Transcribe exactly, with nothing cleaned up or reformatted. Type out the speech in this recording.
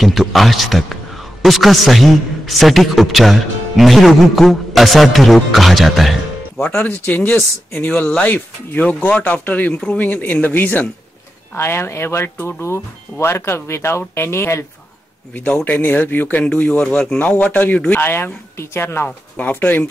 किंतु आज तक उसका सही सटीक उपचार नहीं। रोगों को असाध्य रोग कहा जाता है। What are the changes in your life you got after improving in the vision? I am able to do work without any help. Without any help you can do your work. Now what are you doing? I am teacher now. After